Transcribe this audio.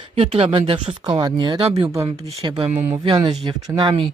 Jutro będę wszystko ładnie robił, bo dzisiaj byłem umówiony z dziewczynami.